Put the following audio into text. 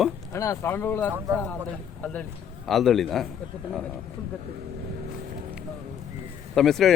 ಅಣ್ಣ, ಶ್ರವಣಬೆಳಗೊಳ. ಆಲ್ದಳ್ಳಿ. ಆಲ್ದಳ್ಳಿನಾ? ಫುಲ್ ಗತ್ತು. ತಮ್ಮ ಹೆಸರು?